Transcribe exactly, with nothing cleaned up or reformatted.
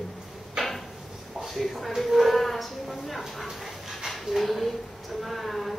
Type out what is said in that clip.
ชื่อ สวัสดีค่ะชื่อมะเหมี่ยวค่ะวันนี้จะมา